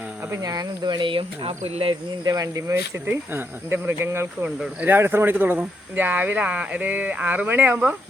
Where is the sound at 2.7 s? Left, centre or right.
Right.